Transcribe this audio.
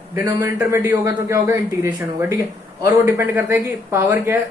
Denominator में D होगा तो क्या होगा, इंटीग्रेशन होगा, ठीक है। और वो डिपेंड करता है कि पावर क्या है।